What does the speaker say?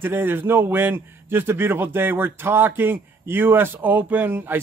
Today, there's no wind, just a beautiful day. We're talking U.S. Open. I